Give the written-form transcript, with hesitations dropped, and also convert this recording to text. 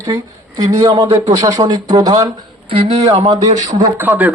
তিনি আমাদের প্রশাসনিক প্রধান, তিনি আমাদের সুরক্ষা দেবেন।